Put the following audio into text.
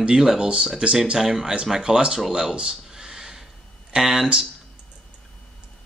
D levels at the same time as my cholesterol levels. And